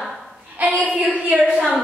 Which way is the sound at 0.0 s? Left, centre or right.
Centre.